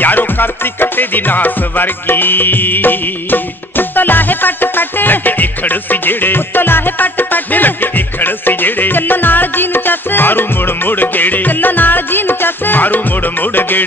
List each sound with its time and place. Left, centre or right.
0.0 s music: left